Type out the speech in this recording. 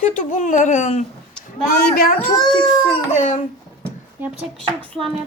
Kötü bunların. İyi, ben çok tiksindim. Yapacak bir şey yok. Slime.